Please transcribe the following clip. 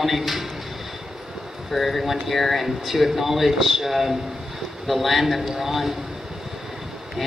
For everyone here and to acknowledge the land that we're on.